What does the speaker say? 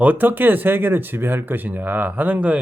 어떻게 세계를 지배할 것이냐 하는 거에.